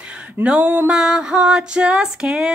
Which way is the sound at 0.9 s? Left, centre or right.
Centre.